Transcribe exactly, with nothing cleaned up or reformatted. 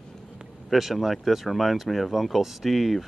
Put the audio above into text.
Fishing like this reminds me of Uncle Steve.